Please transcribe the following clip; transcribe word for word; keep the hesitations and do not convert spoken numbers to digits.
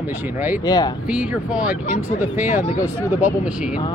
Machine, right? Yeah. Feed your fog into the fan that goes through the bubble machine.